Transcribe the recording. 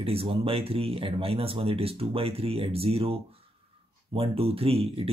It is 1 by 3, at minus 1 it is 2 by 3, at 0, 1, 2, 3 it